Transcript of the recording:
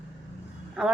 আমার।